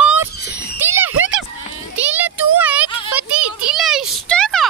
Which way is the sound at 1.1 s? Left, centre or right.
Right.